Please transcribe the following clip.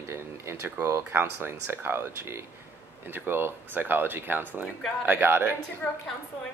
In integral counseling psychology. Integral psychology counseling. You got it. I got it. Integral counseling.